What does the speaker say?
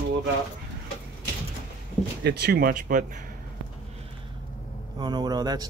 About it too much, but I don't know what all that's